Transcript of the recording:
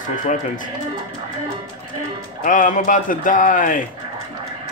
Switch weapons. Oh, I'm about to die.